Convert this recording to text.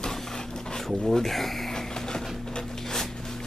Cord.